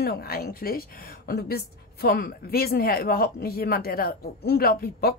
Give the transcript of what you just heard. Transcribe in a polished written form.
Eigentlich. Und du bist vom Wesen her überhaupt nicht jemand, der da unglaublich Bock